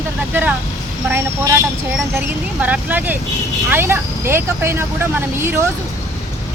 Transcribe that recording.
దగ్గర మరి ఆయన పోరాటం చేయడం జరిగింది. మరి అట్లాగే ఆయన లేకపోయినా కూడా మనం ఈరోజు